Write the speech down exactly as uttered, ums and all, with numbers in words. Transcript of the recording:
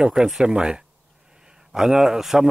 В конце мая. Она самая.